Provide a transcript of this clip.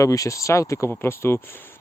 Robił się strzał, tylko po prostu.